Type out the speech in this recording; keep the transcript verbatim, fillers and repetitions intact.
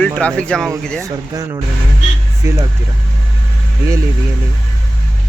Traffic jam ಆಗೋಗಿದೆ. ಸ್ವರ್ಗ ನೋಡಿದಂಗೆ feel ಆಗ್ತೀರಾ. Really really.